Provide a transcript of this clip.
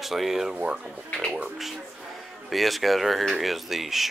Actually is workable. It works. But yes, guys, right here is the